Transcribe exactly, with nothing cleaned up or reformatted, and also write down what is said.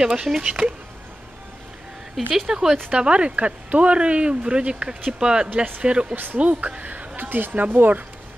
Ваши мечты. Здесь находятся товары, которые вроде как типа для сферы услуг. Тут есть набор.